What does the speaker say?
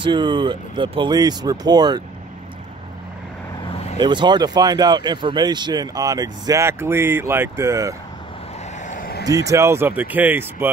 To the police report, it was hard to find out information on exactly like the details of the case, but.